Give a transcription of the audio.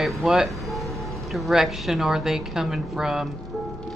What direction are they coming from?